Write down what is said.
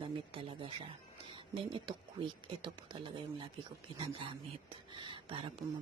Gamit talaga siya. Then, ito quick. Ito po talaga yung lagi ko ginagamit para po.